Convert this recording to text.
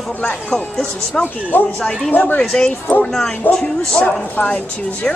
Black coat. This is Smokey. His ID number is A4927520.